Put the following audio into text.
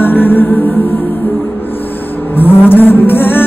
모든 게.